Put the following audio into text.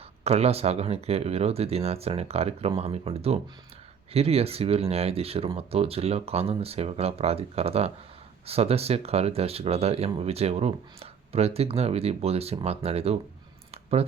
ಕಳ್ಳ ಸಾಗಾಣಿಕೆ ವಿರೋಧಿ ದಿನಾಚರಣೆ ಕಾರ್ಯಕ್ರಮ ಹಮ್ಮಿಕೊಂಡಿದ್ದು, ಹಿರಿಯ ಸಿವಿಲ್ ನ್ಯಾಯಾಧೀಶರು ಮತ್ತು ಜಿಲ್ಲಾ ಕಾನೂನು ಸೇವೆಗಳ ಪ್ರಾಧಿಕಾರದ ಸದಸ್ಯ ಕಾರ್ಯದರ್ಶಿಗಳಾದ ಎಂ ವಿಜಯ್ ಅವರು ಪ್ರತಿಜ್ಞಾವಿಧಿ ಬೋಧಿಸಿ ಮಾತನಾಡಿದರು.